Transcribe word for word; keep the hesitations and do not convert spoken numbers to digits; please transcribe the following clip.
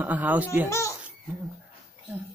Haus dia.